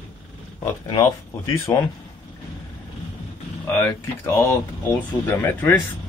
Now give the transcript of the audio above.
But enough of this one. I kicked out also the mattress.